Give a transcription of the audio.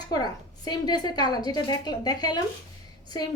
করা, সেম ড্রেসের কালার যেটা দেখাইলাম সেম।